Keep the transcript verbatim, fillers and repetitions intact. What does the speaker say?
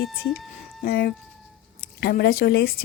দিচ্ছি। আর আমরা চলে এসেছি।